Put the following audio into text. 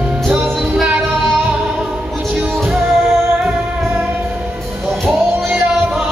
Doesn't matter what you heard, the holy of.